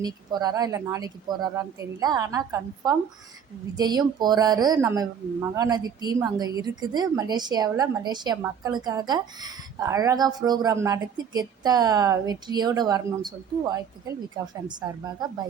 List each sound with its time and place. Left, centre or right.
0.0 s speech: centre